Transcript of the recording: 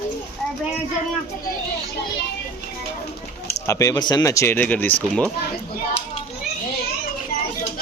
ఆ పేపర్స్ అన్ని నా చైర్ దగ్గర తీసుకోబో.